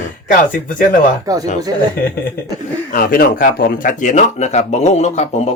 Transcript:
90%แล้ววะ 90%เลย พี่น้องครับผมชัดเจนเนาะนะครับบ่งงเนาะครับผมบ่